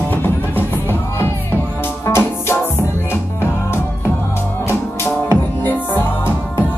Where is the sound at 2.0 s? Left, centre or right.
Left.